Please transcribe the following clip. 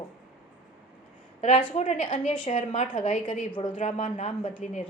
રાજકોટ અને અન્ય શહેરમાં ઠગાઈ કરી વડોદરામાં નામ બદલીને.